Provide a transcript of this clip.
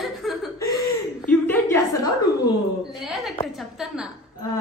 Imitate చేస్తున్నావు నువ్వు? లేదక్క, చెప్తున్నా.